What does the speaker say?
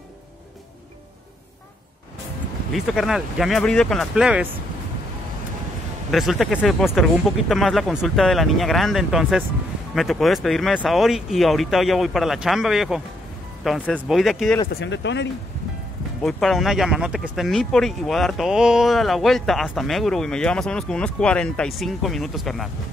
Listo, carnal, ya me abrí con las plebes. Resulta que se postergó un poquito más la consulta de la niña grande, entonces me tocó despedirme de Saori y ahorita ya voy para la chamba, viejo. Entonces voy de aquí de la estación de Toneri, voy para una Yamanote que está en Nippori y voy a dar toda la vuelta hasta Meguro y me lleva más o menos como unos 45 minutos, carnal.